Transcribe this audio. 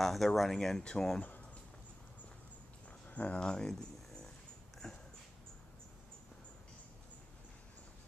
They're running into them.